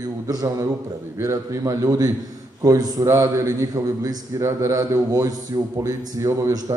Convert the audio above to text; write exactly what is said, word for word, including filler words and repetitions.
U državnoj upravi. Vjerojatno ima ljudi koji su rade ili njihovi bliski rade, rade u vojsci, u policiji, obavještajnoj.